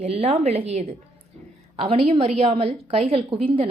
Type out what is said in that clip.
எல்லாம் விலகியது. அவனையும் அறியாமல் கைகள் குவிந்தன.